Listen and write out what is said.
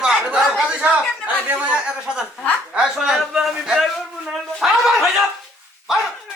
কাজী সাহেব। আরে বিয়ে এটা সাজান। হ্যাঁ? এই শুনেন। আব্বা, আমি বিয়ে করবো না। এই ভাই! ভাই!